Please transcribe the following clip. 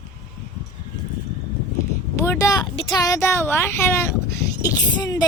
Burada bir tane daha var. Hemen ikisini de.